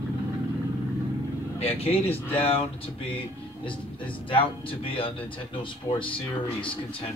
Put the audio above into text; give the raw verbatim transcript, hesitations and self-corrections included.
Yeah, Cade is down to be is is down to be a Nintendo Sports Series contender.